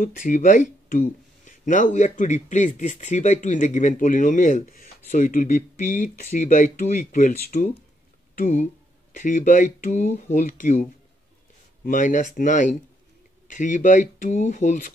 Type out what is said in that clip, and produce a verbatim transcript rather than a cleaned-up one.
three by two. Now we have to replace this three by two in the given polynomial. So it will be p three by two equals to two three by two whole cube minus nine three by two whole.